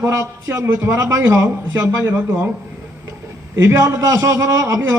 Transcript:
Gorat siyan mui tomare bangi hong, siyan bangi no dong. Ibe olode sochorachor ami